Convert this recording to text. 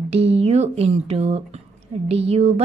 Du into du.